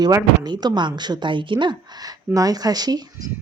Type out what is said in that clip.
এবার মানেই তো মাংস, তাই কি না? নয় খাসি।